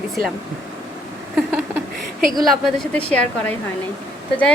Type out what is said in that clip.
দিছিলাম, এগুলো আপনাদের সাথে শেয়ার করাই হয় নাই। তো যাই।